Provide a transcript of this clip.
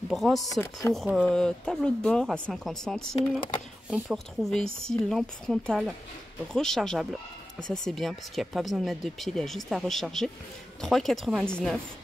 Brosse pour tableau de bord à 50 centimes. On peut retrouver ici lampe frontale rechargeable. Ça c'est bien parce qu'il n'y a pas besoin de mettre de pile, il y a juste à recharger. 3,99.